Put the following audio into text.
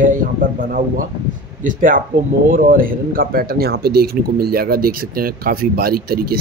है यहाँ पर बना हुआ, जिसपे आपको मोर और हिरन का पैटर्न यहाँ पे देखने को मिल जाएगा। देख सकते हैं काफ़ी बारीक तरीके।